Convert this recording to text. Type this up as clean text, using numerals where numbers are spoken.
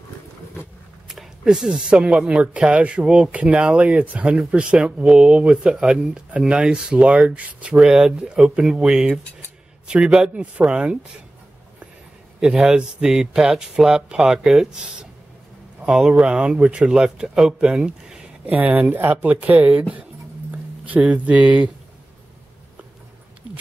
This is a somewhat more casual Canali. It's 100% wool with a nice large thread open weave, 3-button front. It has the patch flap pockets all around, which are left open and appliqued to the